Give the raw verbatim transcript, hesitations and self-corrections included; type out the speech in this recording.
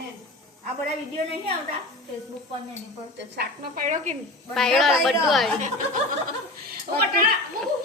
આ બધા વિડીયો નહીં આવતા ફેસબુક પર ને એની પર? શાકનો પાડ્યો કે નહીં? પાયડો બધું આવી. વટાણા.